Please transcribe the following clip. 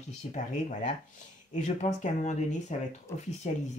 Je dis séparé, voilà. Et je pense qu'à un moment donné, ça va être officialisé.